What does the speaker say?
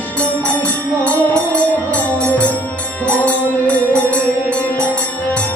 Krishna Hare Hare.